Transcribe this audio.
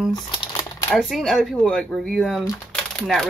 I've seen other people like review them, not